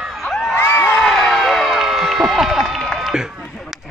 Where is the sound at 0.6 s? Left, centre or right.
Left.